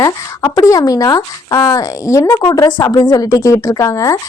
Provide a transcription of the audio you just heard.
அப்படியா மீனா, என்ன கோட்ரஸ் அப்படின்னு சொல்லிட்டு கேட்டிருக்காங்க.